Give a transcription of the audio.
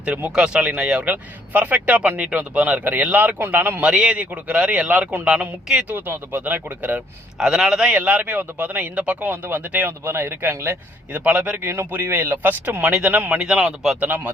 திரு மு.க. ஸ்டாலின் ஐயா அவர்கள் பர்ஃபெக்டாக பண்ணிட்டு வந்து பார்த்தீங்கன்னா இருக்காரு. எல்லாருக்கும் உண்டான மரியாதை கொடுக்குறாரு, எல்லாருக்கும் உண்டான முக்கியத்துவத்தை வந்து பார்த்தீங்கன்னா கொடுக்குறாரு. அதனால தான் எல்லாருமே வந்து பார்த்தீங்கன்னா இந்த பக்கம் வந்து வந்துட்டே வந்து பார்த்தீங்கன்னா இருக்காங்களே. இது பல பேருக்கு இன்னும் புரியவே இல்லை. ஃபர்ஸ்ட் மனிதனை மனிதனாக வந்து பார்த்தோன்னா.